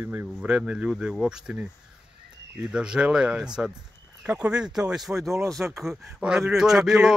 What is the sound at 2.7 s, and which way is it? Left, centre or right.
A man's voice, centre.